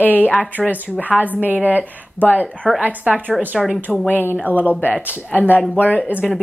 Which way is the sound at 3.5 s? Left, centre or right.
Centre.